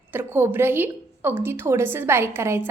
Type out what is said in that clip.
तर खोबरंही अगदी थोडंसंच बारीक करायचं.